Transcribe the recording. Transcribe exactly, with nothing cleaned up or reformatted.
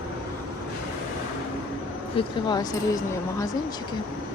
Відкриваються різні магазинчики.